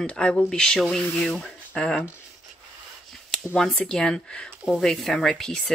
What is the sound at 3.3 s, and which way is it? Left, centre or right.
Speech, centre.